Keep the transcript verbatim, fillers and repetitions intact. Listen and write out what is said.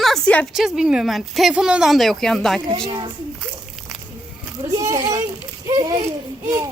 Nasıl yapacağız bilmiyorum artık. Telefon olan da yok yanında arkadaşlar. Burası şey zaten.